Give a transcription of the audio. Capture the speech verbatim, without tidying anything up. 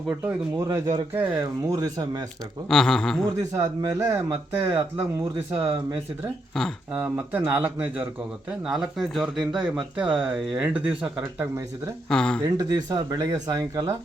ಬಿಟ್ಟು ಇದು ಮೂರನೇ ಜ್ವರಕ್ಕೆ ಮೂರ್ ದಿವಸ ಮೇಯಿಸ್ಬೇಕು. ಹಾಂ ಹಾಂ ಹಾಂ ಮೂರ್ ದಿವಸ ಆದ್ಮೇಲೆ ಮತ್ತೆ ಅತ್ಲಾಗ ಮೂರ್ ದಿವಸ ಮೇಯಿಸಿದ್ರೆ ಆ, ಮತ್ತೆ ನಾಲ್ಕನೇ ಜ್ವರಕ್ಕೆ ಹೋಗುತ್ತೆ. ನಾಲ್ಕನೇ ಜ್ವರದಿಂದ ಮತ್ತೆ ಎಂಟು ದಿವಸ ಕರೆಕ್ಟಾಗಿ ಮೇಯಿಸಿದ್ರೆ, ಎಂಟು ದಿವಸ ಬೆಳಗ್ಗೆ ಸಾಯಂಕಾಲ.